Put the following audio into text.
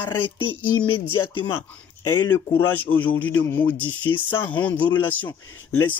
Arrêtez immédiatement. Ayez le courage aujourd'hui de modifier sans honte vos relations. Laissez